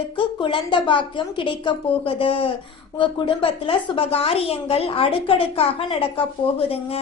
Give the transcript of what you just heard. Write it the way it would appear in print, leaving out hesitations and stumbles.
குழந்தை பாக்கியம் கிடைக்க போகுது. உங்க குடும்பத்துல சுபகாரியங்கள் அடுக்கடுக்காக நடக்க போகுதுங்க.